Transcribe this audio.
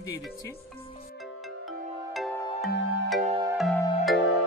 দিয়ে দিচ্ছি।